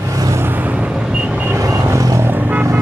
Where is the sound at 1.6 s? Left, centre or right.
Right.